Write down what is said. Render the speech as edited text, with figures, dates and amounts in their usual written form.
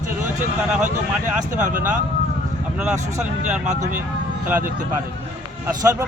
রয়েছেন তারা হয়তো মাঠে আসতে পারবে না, আপনারা সোশ্যাল মিডিয়ার মাধ্যমে খেলা দেখতে পারেন। আর সর্ব।